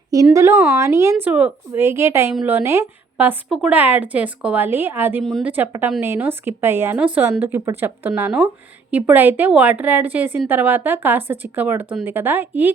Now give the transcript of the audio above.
ఇందులో ఆనియన్స్ వేగే టైంలోనే పసుపు కూడా యాడ్ చేసుకోవాలి. అది ముందు చెప్పటం నేను స్కిప్ అయ్యాను, సో అందుకు ఇప్పుడు చెప్తున్నాను. ఇప్పుడైతే వాటర్ యాడ్ చేసిన తర్వాత కాస్త చిక్కబడుతుంది కదా. ఈ